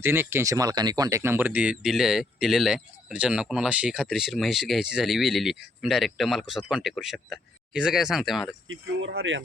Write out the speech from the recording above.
381 मालकांनी contact number दिलेला आहे. तर ज्यांना कोणाला अशी खात्रीशीर म्हैस घ्यायची झाली वेलेली, तुम्ही डायरेक्ट मालकासोबत कॉन्टॅक्ट करू शकता. हिचं काय सांगताय मालक? ही प्युअर हरियाणा.